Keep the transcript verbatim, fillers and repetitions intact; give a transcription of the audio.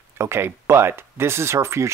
Okay, but this is her future.